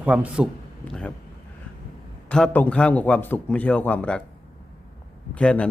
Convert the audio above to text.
ความสุขนะครับ ถ้าตรงข้ามกับความสุขไม่ใช่ว่าความรัก แค่นั้น